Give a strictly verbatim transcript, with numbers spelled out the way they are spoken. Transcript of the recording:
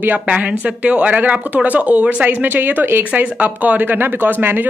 भी आप पहन सकते हो। और अगर आपको थोड़ा सा ओवर साइज में चाहिए तो एक साइज अप का ऑर्डर करना, because मैंने जो।